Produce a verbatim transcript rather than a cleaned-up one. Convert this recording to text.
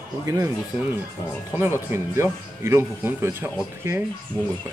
여기는 무슨 어, 터널 같은 게 있는데요. 이런 부분은 도대체 어떻게 모은 걸까요?